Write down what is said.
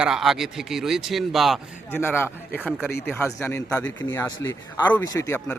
যারা আগে থেকেই রয়েছেন বা যেনারা এখানকার ইতিহাস জানেন তাদেরকে নিয়ে আসলে আরও বিষয়টি আপনার।